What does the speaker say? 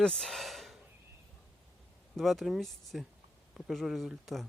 Через 2-3 місяці покажу результат.